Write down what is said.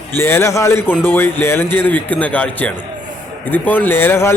ലേലഹാളിൽ കൊണ്ടുപോയി ലേലം ചെയ്ത് വിൽക്കുന്ന കാഴ്ചയാണ്. ഇതിപ്പോൾ ലേലഹാളിൽ.